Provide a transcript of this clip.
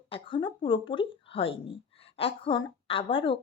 এখনও পুরোপুরি হয়নি। এখন আবারও।